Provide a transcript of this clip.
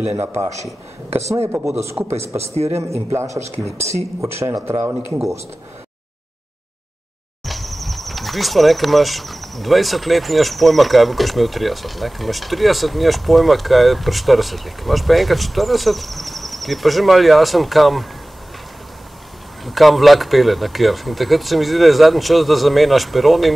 Na paši, kasneje pa bodo skupaj s pastirjem in planšarskimi psi odšle na travnik in gozd. V bistvu, ne, ko imaš 20 let, nimaš pojma, kaj bo, ko boš imel 30. Ne? Ko imaš 30, nimaš pojma, kaj je pri 40. Ko imaš pa enkrat 40, ti je pa že malo jasen, kam vlak pelje, na kjer. In takrat se mi zdi, da je zadnji čas, da zamenjaš peron in